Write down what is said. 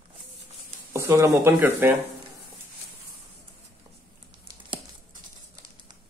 उसको अगर हम ओपन करते हैं।